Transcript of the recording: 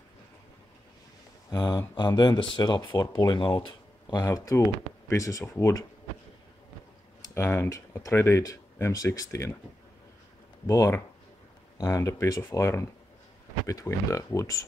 And then the setup for pulling out. I have two pieces of wood and a threaded M16 bar and a piece of iron between the woods.